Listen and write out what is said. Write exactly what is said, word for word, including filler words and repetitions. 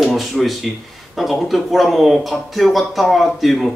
面白いし、なんか本当にこれはもう買ってよかったわっていう、もう。